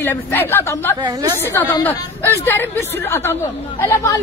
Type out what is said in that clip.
Eləmir. Fəhlə adamlar, işsiz adamlar. Özləri bir sürü adamı. Elə.